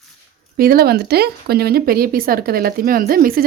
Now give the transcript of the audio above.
இதில் வந்துட்டு கொஞ்சம் கொஞ்சம் பெரிய பீஸாக இருக்கிறது எல்லாத்தையுமே வந்து மிக்ஸி.